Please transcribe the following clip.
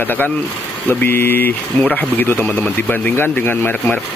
Katakan lebih murah begitu teman-teman dibandingkan dengan merek-merek.